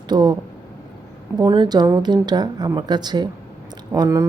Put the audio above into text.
তো বোনের জন্মদিনটা আমার কাছে অনন্য।